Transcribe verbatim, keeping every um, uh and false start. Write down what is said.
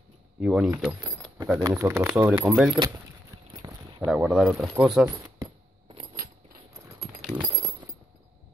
Y bonito. Acá tenés otro sobre con velcro para guardar otras cosas.